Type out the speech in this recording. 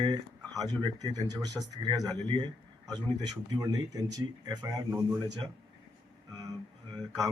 हा जो व्यक्ती आहे त्यांच्यावर शस्त्रक्रिया झालेली आहे, अजूनही ते शुद्धीवर नाही. त्यांची FIR नोंदवण्याच्या काम.